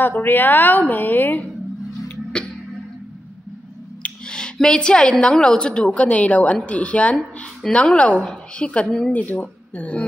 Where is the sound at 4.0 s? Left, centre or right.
Centre.